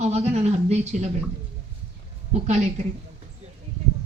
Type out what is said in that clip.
ಆವಾಗ ನಾನು 15 ಚೀಲ ಬೆಳೆದೆ 3/4 ಎಕರೆಗೆ.